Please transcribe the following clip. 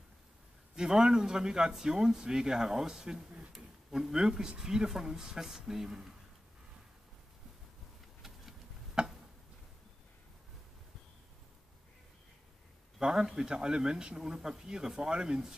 Sie wollen unsere Migrationswege herausfinden und möglichst viele von uns festnehmen. Warnt bitte alle Menschen ohne Papiere, vor allem in